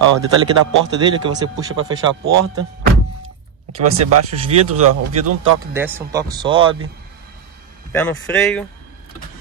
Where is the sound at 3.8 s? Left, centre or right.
Right.